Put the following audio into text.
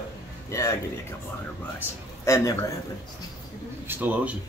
Yeah, I'll give you a couple hundred bucks. That never happened. He still owes you.